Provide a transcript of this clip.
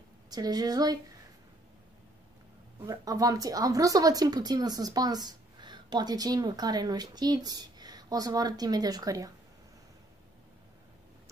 Înțelegeți voi? Am vrut să vă țin puțin în suspans, poate cei care nu știți, o să vă arăt imediat jucăria.